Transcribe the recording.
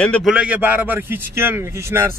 Endi bularga baribir hech kim hech narsa.